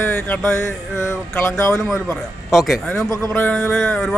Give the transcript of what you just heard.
കണ്ടായി കളങ്കാവൽ മുതൽ പറയാം. ഓക്കെ. അതിന് മുമ്പൊക്കെ പറയുകയാണെങ്കിൽ ഒരുപാട്.